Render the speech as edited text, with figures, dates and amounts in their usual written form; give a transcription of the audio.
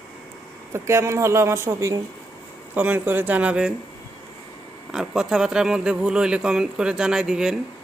তো কেমন হলো আমার শপিং কমেন্ট করে জানাবেন, আর কথাবার্তার মধ্যে ভুল হইলে কমেন্ট করে জানাই দিবেন।